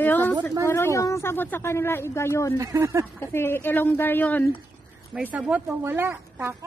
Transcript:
Pero yung sagot sa kanila, igayon. Kasi Ilongga yon. May sabot o wala. Taka.